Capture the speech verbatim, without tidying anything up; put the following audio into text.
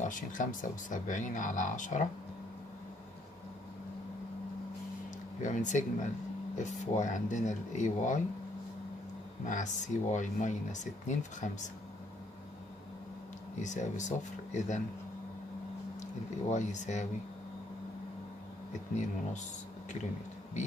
وعشرين خمسة وسبعين على عشرة. يبقى من sigma F Y عندنا ال A Y مع ال C Y minus اتنين في خمسة يساوي صفر، إذا ال A Y يساوي اتنين ونص كيلو متر.